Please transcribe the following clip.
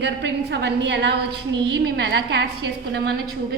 Finger prints అవన్నీ ఎలా వచ్చినాయి, మేము ఎలా క్యాష్ చేసుకున్నామని.